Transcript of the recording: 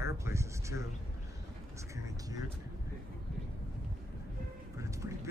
Fireplaces too. It's kind of cute. But it's pretty big.